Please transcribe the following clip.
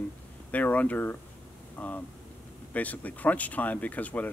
They were under basically crunch time because what had